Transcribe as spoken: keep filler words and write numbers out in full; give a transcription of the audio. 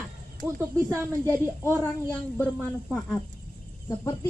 Untuk bisa menjadi orang yang bermanfaat. Seperti